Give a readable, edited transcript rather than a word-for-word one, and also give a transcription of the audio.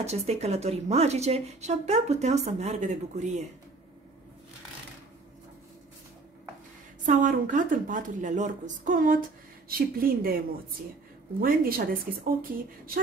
Acestei călătorii magice și abia puteau să meargă de bucurie. S-au aruncat în paturile lor cu zgomot și plin de emoție. Wendy și-a deschis ochii și a